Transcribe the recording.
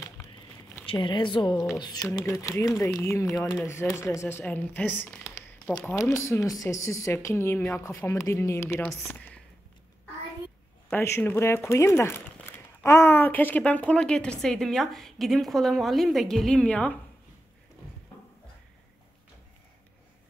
Çerezos. Şunu götüreyim de yiyeyim ya. Lezzet lezzet enfes. Bakar mısınız? Sessiz sakin yiyeyim ya. Kafamı dinleyeyim biraz. Ben şunu buraya koyayım da. Aa, keşke ben kola getirseydim ya. Gideyim kolamı alayım da geleyim ya.